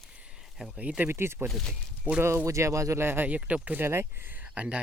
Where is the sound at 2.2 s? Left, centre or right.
Right.